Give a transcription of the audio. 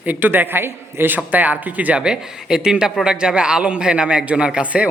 একটু দেখাই এই সপ্তাহে আর কি কি যাবে। এই তিনটা প্রোডাক্ট যাবে আলম ভাই নামে একজনের কাছে।